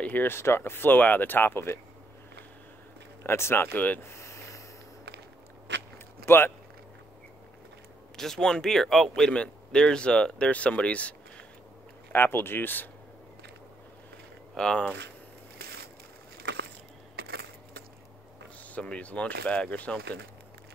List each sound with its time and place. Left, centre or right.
0.0 s a sound: left
0.3 s speech: left
3.3 s speech: left
4.0 s a sound: left
6.2 s speech: left
8.2 s speech: centre
9.3 s speech: centre
12.1 s speech: left
14.6 s speech: centre
18.6 s speech: left